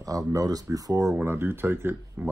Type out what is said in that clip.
I've noticed before when I do take it,